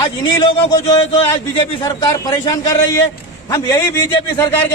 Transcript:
आज इन्हीं लोगों को जो है तो आज बीजेपी सरकार परेशान कर रही है। हम यही बीजेपी सरकार के।